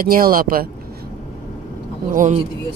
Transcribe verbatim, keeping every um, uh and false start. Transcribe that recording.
Задняя лапа. А Он...